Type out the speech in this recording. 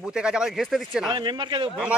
বুথের কাছে আমাদের ঘেঁষতে দিচ্ছে না।